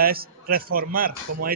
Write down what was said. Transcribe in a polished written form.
Es reformar como